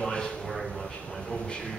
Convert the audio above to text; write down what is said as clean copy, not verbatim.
Guys for wearing my normal shoes.